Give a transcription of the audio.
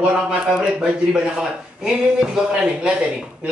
One of my favorite, jadi banyak banget. Ini juga keren nih, lihat ya nih.